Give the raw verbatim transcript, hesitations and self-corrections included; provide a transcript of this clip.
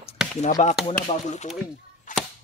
Binabaak muna bago lutuin.